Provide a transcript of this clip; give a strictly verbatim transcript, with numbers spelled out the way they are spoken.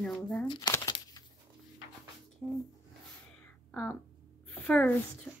Know that. Okay. Um, first,